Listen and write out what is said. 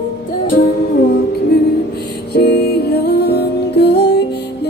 信和決意隱居。